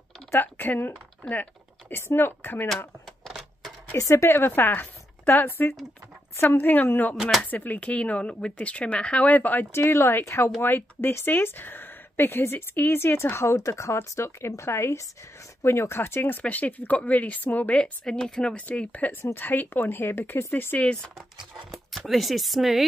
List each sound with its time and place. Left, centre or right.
0.3 s speech: left
3.3 s typewriter: centre
3.9 s a woman's voice: left
9.7 s speech: left
21.9 s speech: centre